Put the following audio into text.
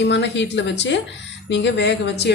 மீடியமான ஹீட்டில் வச்சு நீங்கள் வேக வச்சு.